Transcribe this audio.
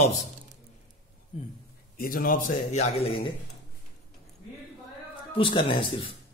Knobs, ये जो knobs है ये आगे लगेंगे, पुश करने हैं सिर्फ।